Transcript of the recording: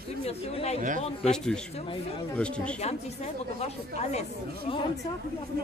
Tut mir so leid, die waren Richtig. Richtig. Die haben sich selber gewaschen, alles.